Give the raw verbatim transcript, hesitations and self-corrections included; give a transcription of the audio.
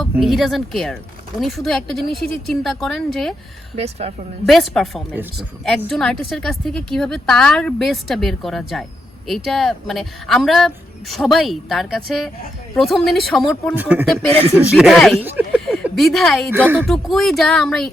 He doesn't care. উনি শুধু একটা জিনিসই যে চিন্তা করেন যে best performance. Best performance, একজন আর্টিস্টের কাছ থেকে কিভাবে তার বেস্টটা বের করা যায়। এইটা মানে আমরা সবাই তার কাছে প্রথম দিনই সমর্পণ করতে পেরেছি বিধায় বিধায় যতটুকুই যা আমরা।